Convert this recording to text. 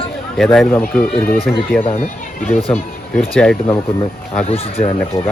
ഏതായാലും നമുക്ക് ഒരു ദിവസം കിട്ടിയതാണ്. ഈ ദിവസം തീർച്ചയായിട്ടും നമുക്കൊന്ന് ആഘോഷിച്ച് തന്നെ പോകാം.